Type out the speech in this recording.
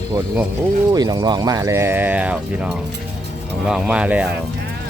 โคตรงงอุ้ยน้องๆมาแล้วพี่น้อง น้องๆมาแล้ว